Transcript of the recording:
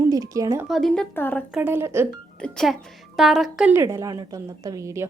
കൊണ്ടിരിക്കുകയാണ്. അപ്പോൾ അതിന്റെ തറക്കല്ലിടലാണ് കേട്ടോ ഇന്നത്തെ വീഡിയോ.